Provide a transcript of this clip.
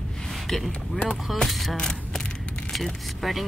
Getting real close to spreading.